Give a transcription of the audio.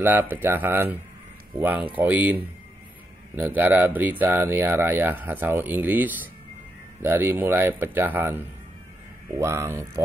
Pecahan uang koin negara Britania Raya atau Inggris dari mulai pecahan uang.